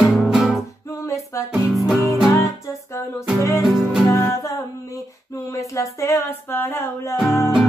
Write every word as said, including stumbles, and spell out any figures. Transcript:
Només petits miratges que no sé jugar de mi, només les teves paraules.